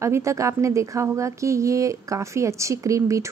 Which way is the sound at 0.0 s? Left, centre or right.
Right.